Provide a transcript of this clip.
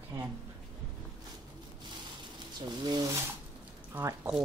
Camp. It's a real hardcore.